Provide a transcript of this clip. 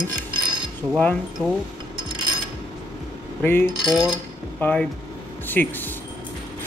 So 1, 2, 3, 4, 5, 6.